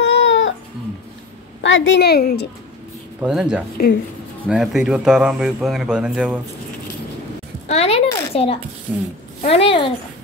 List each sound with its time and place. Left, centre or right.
0.0 s cat: left
1.6 s a woman's voice: left
3.2 s a man's voice: centre
7.6 s speech: left
8.9 s a woman's voice: centre
9.4 s speech: left